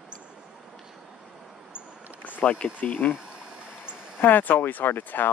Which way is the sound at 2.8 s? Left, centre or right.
Left.